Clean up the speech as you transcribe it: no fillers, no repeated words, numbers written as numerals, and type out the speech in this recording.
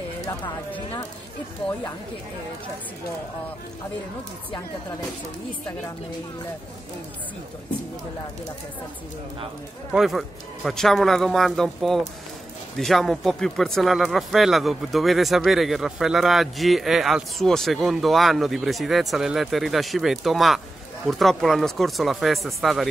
La pagina e poi anche cioè, si può avere notizie anche attraverso Instagram e il sito della festa, il sito dell'Udine. Poi facciamo una domanda un po', diciamo, un po' più personale a Raffaella. Dovete sapere che Raffaella Raggi è al suo secondo anno di presidenza dell'Ente Rinascimento, ma purtroppo l'anno scorso la festa è stata